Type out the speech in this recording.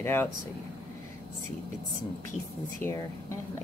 It out so you see bits and pieces here. And